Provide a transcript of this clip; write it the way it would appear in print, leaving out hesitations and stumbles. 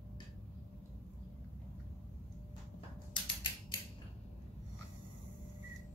(no speech)